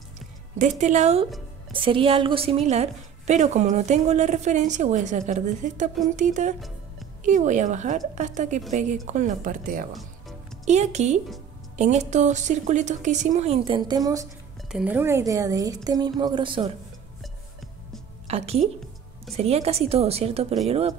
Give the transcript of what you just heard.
De este lado sería algo similar, pero como no tengo la referencia voy a sacar desde esta puntita y voy a bajar hasta que pegue con la parte de abajo. Y aquí, en estos circulitos que hicimos, intentemos tener una idea de este mismo grosor. Aquí sería casi todo, ¿cierto? Pero yo lo voy a